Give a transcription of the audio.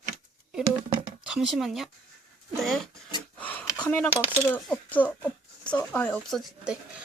이렇게 잠시만요. 네. 카메라가 없어졌대.